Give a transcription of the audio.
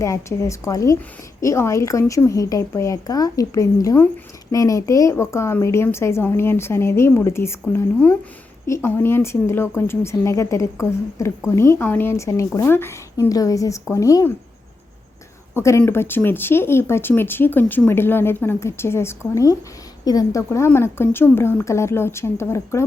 Add చేసేసుకోవాలి. ఈ oil కొంచెం హీట్ అయిపోయాక ఇప్పుడు ఇందులో నేనైతే ఒక medium size onions అనేది 3 తీసుకున్నాను. ఈ ఆనియన్స్ ఇందులో కొంచెం సన్నగా తరుక్కొని ఆనియన్స్ అన్నీ కూడా ఇందులో వేసేసుకొని ఒక 2 పచ్చిమిర్చి, ఈ పచ్చిమిర్చి కొంచెం మిడిల్లో అనేది మనం కట్ చేసేసుకొని ఇదంతా కూడా మనకు కొంచెం బ్రౌన్ కలర్లో వచ్చేంత వరకు కూడా.